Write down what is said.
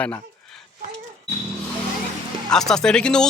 না। আস্তে আস্তে, এটা কিন্তু।